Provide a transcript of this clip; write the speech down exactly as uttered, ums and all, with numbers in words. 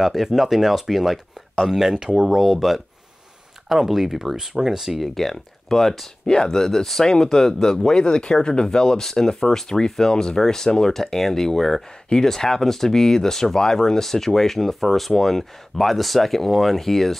Up, if nothing else, being like a mentor role, but I don't believe you, Bruce. We're gonna see you again. But yeah, the, the same with the, the way that the character develops in the first three films is very similar to Andy, where he just happens to be the survivor in this situation in the first one. By the second one, he is